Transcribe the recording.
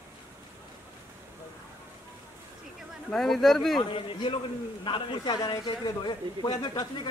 Ma'am इधर भी। ये लोग नागपुर से आ जा रहे हैं, एक दो, कोई आदमी टच नहीं।